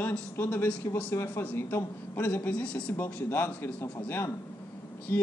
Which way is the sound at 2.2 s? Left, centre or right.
Centre.